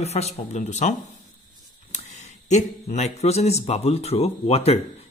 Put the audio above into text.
First প্ৰব্লেমটো চাওঁ। If nitrogen is bubble through water.